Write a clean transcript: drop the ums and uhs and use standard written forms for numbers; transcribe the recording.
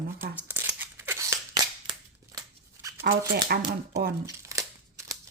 เนาะค่ะ เอาแต่อันอ่อนๆ